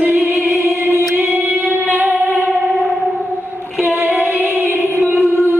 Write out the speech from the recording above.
Gave.